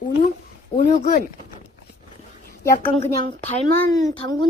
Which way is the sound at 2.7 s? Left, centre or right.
Left.